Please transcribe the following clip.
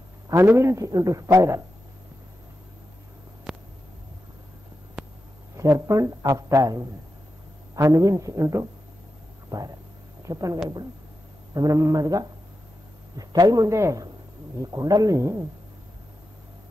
Unwinds into spiral. Serpent of time unwinds into spiral. చెప్పాను కదా ఇప్పుడు నెమ్మదిగా టైం ఉందే ఈ కుండల్ని.